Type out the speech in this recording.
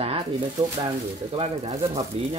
Giá thì bên shop đang gửi tới các bác cái giá rất hợp lý nhá.